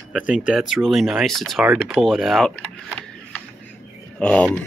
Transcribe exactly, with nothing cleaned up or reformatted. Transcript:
I think that's really nice. It's hard to pull it out. Um,